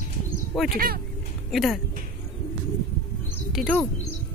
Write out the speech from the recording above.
ओए टीटू, इधर टीटू।